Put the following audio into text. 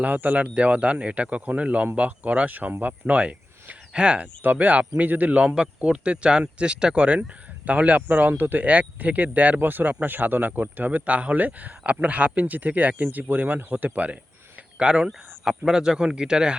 আল্লাহ তাআলার দেওয়া দান, এটা কখনোই লম্বা করা সম্ভব নয়। হ্যাঁ, তবে আপনি যদি লম্বা করতে চান, চেষ্টা করেন, তাহলে আপনার অন্তত 1 থেকে 1.5 বছর আপনার সাধনা করতে হবে, তাহলে আপনার হাফ ইঞ্চি থেকে 1 ইঞ্চি পরিমাণ হতে পারে। কারণ আপনারা যখন গিটারে